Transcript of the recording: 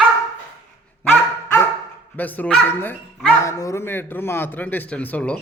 Bus റൂട്ടിൽ നിന്ന് 400 metre മാത്രം ഡിസ്റ്റൻസ് ഉള്ളൂ.